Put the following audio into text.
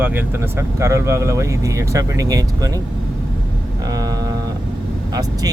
బాగ్ వెళ్తున్నా సార్. కరోల్ బాగ్లో పోయి ఇది ఎక్స్ట్రా ఫిట్టింగ్ వేయించుకొని.